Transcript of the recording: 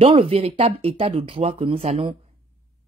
Dans le véritable état de droit que nous allons.